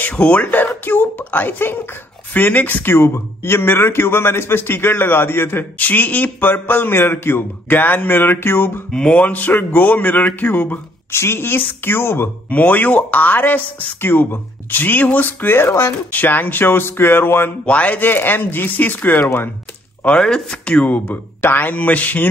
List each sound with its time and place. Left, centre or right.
0.0 s speech: centre
0.5 s speech: left
8.9 s speech: centre
9.3 s speech: left
11.1 s speech: left
12.4 s speech: left
16.1 s speech: left
17.6 s speech: left
20.1 s speech: centre; by 22.3 s left